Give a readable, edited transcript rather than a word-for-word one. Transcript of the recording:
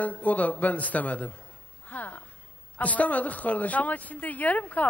O da ben istemedim. Ha. Ama, İstemedik kardeşim. Ama şimdi yarım kaldı.